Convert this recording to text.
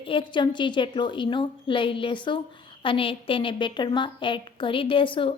1 ચમચી જેટલો ઈનો લઈ લેશું અને તેને બેટરમાં એડ કરી દેશું.